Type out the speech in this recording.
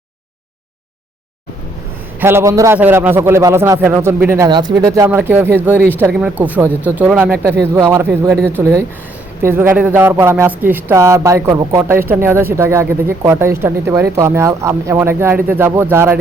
Hello বন্ধুরা, আশা করি আপনারা সকলে ভালো আছেন। আজকে নতুন ভিডিও নিয়ে আজকে ভিডিওতে আপনারা কীভাবে ফেসবুকের স্টার কিনবেন খুব সহজে। তো চলুন আমি একটা আমার ফেসবুক আইডিতে চলে যাই। ফেসবুক আইডিতে যাওয়ার পর আমি আজকে স্টার বাই করবো। কটা স্টার নেওয়া যায় সেটাকে আগে দেখি কটা স্টার নিতে পারি। তো আমি এমন একজন আইডিতে যাবো যার আইডি।